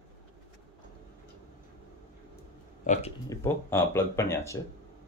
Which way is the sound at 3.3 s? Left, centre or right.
Centre.